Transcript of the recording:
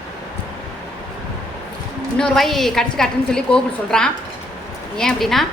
இன்னொரு வாய் கடிச்சு காட்டுன்னு சொல்லி கோகுல் சொல்கிறான். ஏன் அப்படின்னா.